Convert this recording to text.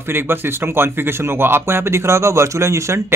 फिर एक बार system configuration में होगा, आपको यहाँ पे दिख रहा होगा वर्चुअलाइजेशन।